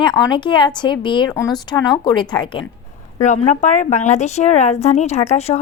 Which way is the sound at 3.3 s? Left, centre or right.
Left.